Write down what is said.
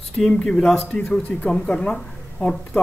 Steam की velocity थोड़ी सी कम करना और।